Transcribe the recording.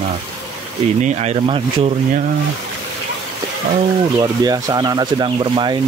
Nah, ini air mancurnya. Oh, luar biasa, anak-anak sedang bermain.